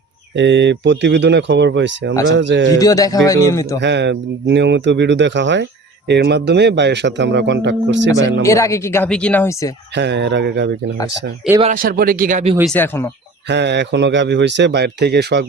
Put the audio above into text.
এই প্রতিবেদনে খবর পাইছি আমরা যে ভিডিও দেখা হয় নিয়মিত? হ্যাঁ, নিয়মিত ভিডিও দেখা হয়, এর মাধ্যমে ভাইয়ের সাথে আমরা কন্টাক্ট করছি। ভাইয়ের নাম্বার। এর আগে কি গাভী কিনা হয়েছে? হ্যাঁ, এর আগে গাভী কিনা হয়েছে। এবার আসার পরে কি গাভী হয়েছে এখনো? হ্যাঁ, এখনো গাভী হয়েছে। বাইরে থেকে সোহাগ।